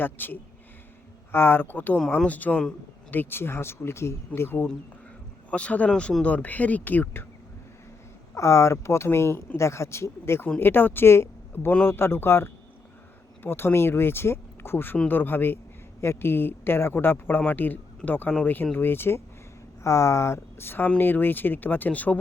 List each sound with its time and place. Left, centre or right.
0.0 s speech: left
2.0 s speech: centre
2.3 s speech: left
5.5 s speech: centre
8.4 s speech: left; by 22.2 s centre